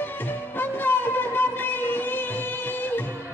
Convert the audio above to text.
我原谅你。